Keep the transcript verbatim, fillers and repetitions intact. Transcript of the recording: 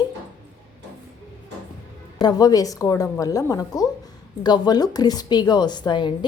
రవ్వ వేసుకోవడం వల్ల మనకు గవ్వలు క్రిస్పీగా వస్తాయండి.